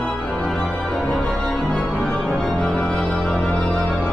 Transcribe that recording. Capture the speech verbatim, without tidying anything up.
(no speech)